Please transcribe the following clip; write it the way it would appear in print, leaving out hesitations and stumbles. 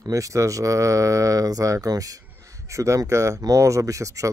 Myślę, że za jakąś siódemkę może by się sprzedał.